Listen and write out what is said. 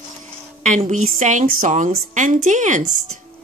And we sang songs and danced.